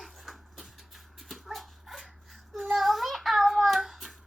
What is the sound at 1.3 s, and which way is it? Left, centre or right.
Dog, centre.